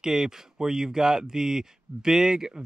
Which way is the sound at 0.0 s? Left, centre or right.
Centre.